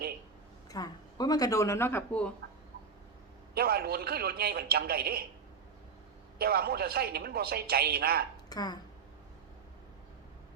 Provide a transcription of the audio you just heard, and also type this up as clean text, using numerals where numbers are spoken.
นี่ ค่ะโอ้ยมันกระโดนแล้วเนาะค่ะปู่ แต่ว่าโดนคือรถใหญ่มันจำได้เด้ แต่ว่ามอเตอร์ไซค์นี่มันบ่ใส่ใจนะ ค่ะ